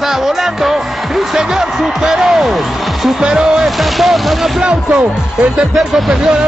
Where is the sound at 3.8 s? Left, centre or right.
Centre.